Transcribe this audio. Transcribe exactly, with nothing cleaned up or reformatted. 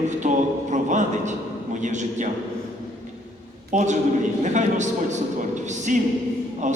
Хто провадить моє життя. Отже, дорогі, нехай Господь сотворить всім, а